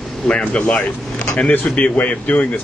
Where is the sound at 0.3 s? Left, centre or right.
Left.